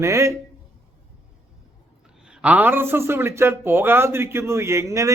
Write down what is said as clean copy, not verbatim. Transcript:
RSS വിളിച്ചാൽ പോകാതിരിക്കുന്നത് എങ്ങനെ?